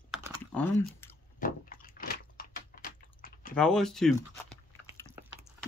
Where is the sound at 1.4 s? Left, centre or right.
Centre.